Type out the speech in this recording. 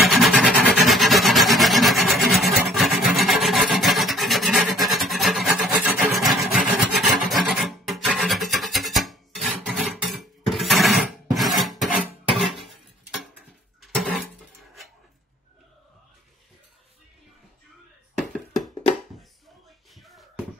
(no speech)